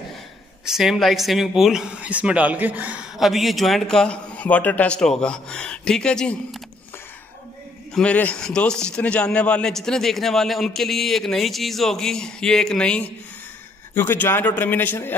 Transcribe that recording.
Same like swimming pool इसमें डाल के अभी ये जॉइंट का वाटर टेस्ट होगा। ठीक है जी, मेरे दोस्त जितने जानने वाले हैं, जितने देखने वाले हैं, उनके लिए एक नई चीज़ होगी ये, एक नई, क्योंकि जॉइंट और टर्मिनेशन।